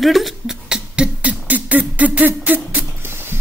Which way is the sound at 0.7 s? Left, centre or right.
Centre.